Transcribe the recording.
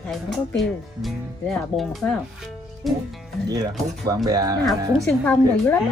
Thầy không có kêu. Vậy là buồn phải không? Vậy là hút bạn bè. Nó học cũng xung phong rồi dữ lắm.